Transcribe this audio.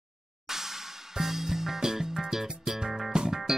(no speech)